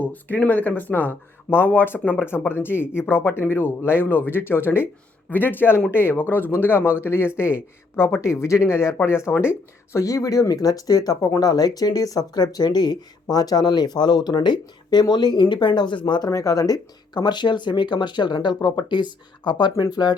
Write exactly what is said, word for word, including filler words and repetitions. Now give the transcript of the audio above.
Screen మీద కనిపిస్తున్న మా వాట్సాప్ నెంబర్కి సంప్రదించి ఈ ప్రాపర్టీని మీరు లైవ్లో విజిట్ చేయవచ్చండి. విజిట్ చేయాలనుకుంటే ఒకరోజు ముందుగా మాకు తెలియజేస్తే ప్రాపర్టీ విజిటింగ్ అది ఏర్పాటు చేస్తామండి. సో ఈ వీడియో మీకు నచ్చితే తప్పకుండా లైక్ చేయండి, సబ్స్క్రైబ్ చేయండి, మా ఛానల్ని ఫాలో అవుతుండండి. మేము only independent houses మాత్రమే కాదండి, commercial, semi commercial, rental properties, apartment flats.